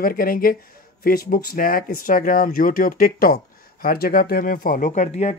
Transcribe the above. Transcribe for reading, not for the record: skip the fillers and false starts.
करेंगे। Facebook, snack, Instagram, YouTube, TikTok, हर जगह पे हमें फॉलो कर दिया।